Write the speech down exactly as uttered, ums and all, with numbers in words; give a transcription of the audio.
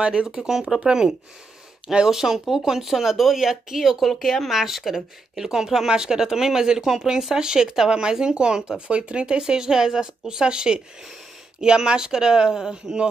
Marido que comprou pra mim. Aí o shampoo, o condicionador, e aqui eu coloquei a máscara. Ele comprou a máscara também, mas ele comprou em sachê, que tava mais em conta. Foi trinta e seis reais o sachê. E a máscara